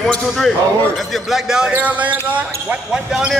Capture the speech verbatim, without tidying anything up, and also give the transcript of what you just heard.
One, two, three. Let's get black down there, land line. White, white down there.